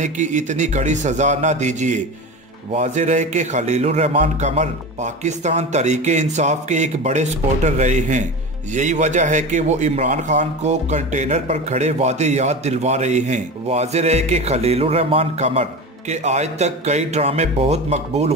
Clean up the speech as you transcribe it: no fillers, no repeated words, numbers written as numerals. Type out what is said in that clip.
की इतनी कड़ी सजा न दीजिए। वाज़ेह रहे कि खलीलुर रहमान कमर पाकिस्तान तहरीक इंसाफ के एक बड़े सपोर्टर रहे हैं। यही वजह है कि वो इमरान खान को कंटेनर पर खड़े वादे याद दिलवा रहे हैं। वाज़ेह रहे कि खलीलुर रहमान कमर के आज तक कई ड्रामे बहुत मकबूल।